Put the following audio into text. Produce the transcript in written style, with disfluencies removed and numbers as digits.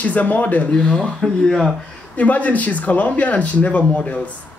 She's a model, you know. Yeah. Imagine she's Colombian and she never models.